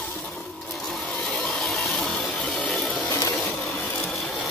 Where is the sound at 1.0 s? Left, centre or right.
Left; by 4.3 s centre.